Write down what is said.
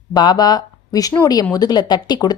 பாபா விஷ்ணுவுடைய முதுகுல தட்டி கொடுத்து.